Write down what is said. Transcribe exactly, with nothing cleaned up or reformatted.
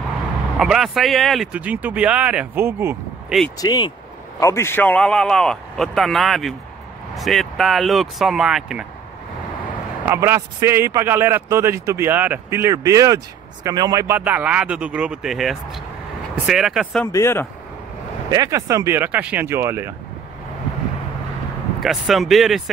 Um abraço aí, Elito, de Itumbiara, vulgo Eitim. Ó o bichão lá, lá, lá, ó. Outra nave. Cê tá louco, só máquina. Um abraço pra você aí, pra galera toda de Itumbiara. Peterbilt, esse caminhão mais badalado do globo terrestre. Esse aí era caçambeiro, ó. É caçambeiro, a caixinha de óleo aí, ó. Caçambeiro esse.